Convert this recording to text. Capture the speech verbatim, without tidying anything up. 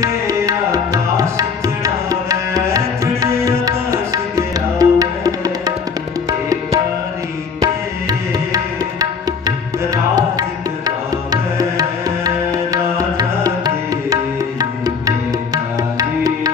آکاش چڑھاوے، چڑھے آکاش گراوے۔ بھکاری تے راج کراوے راجہ کے بھکاری۔